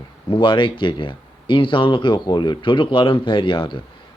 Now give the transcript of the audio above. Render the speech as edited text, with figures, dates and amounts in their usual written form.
Mübarek gece. İnsanlık yok oluyor. Çocukların feryadı.